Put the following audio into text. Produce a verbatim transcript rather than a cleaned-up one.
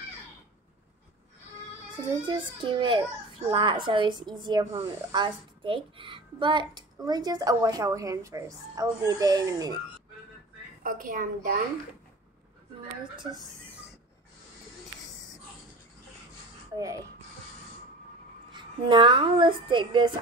So let's just keep it flat so it's easier for us to take. But let's just wash our hands first. I will be there in a minute. Okay, I'm done. Now let's just, just okay. Now let's take this.